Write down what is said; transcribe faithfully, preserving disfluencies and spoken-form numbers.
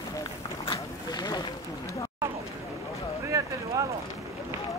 Prijatelju, alo!